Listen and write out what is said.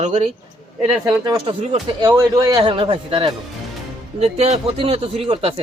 করি এটা স্যালেন্সার বক্সটা চুরি করছে, এও এডুয়াই এখানে পাইছি তারা এখন যে প্রতিনিয়ত চুরি করতেছে।